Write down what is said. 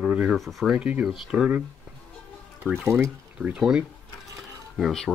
Ready here for Frankie, get it started. 320, 320. I'm gonna sort.